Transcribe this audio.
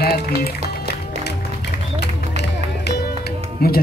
Gratis. Muchas